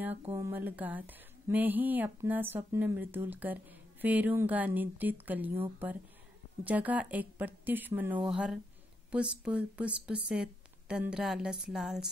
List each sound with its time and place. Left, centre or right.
0.3 s a woman's voice: centre